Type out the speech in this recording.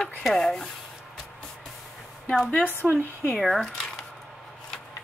Okay. Now this one here,